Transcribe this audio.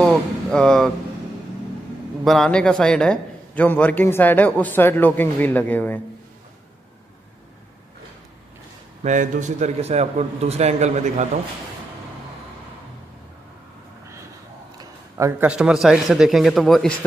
बनाने का साइड है, जो वर्किंग साइड है, उस side locking wheel लगे हुए हैं। मैं दूसरी तरीके से आपको दूसरे एंगल में दिखाता हूँ। अगर कस्टमर साइड से देखेंगे तो वो इस